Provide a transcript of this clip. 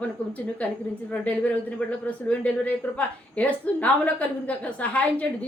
ఉంచి నువ్వు కనికరించిన డెలివరీ అవుతున్న బిడ్డల ప్రస్తుతం డెలివరీ కృప ఏస్తు నామలో కలుగును కాక. సహాయం చేయండి.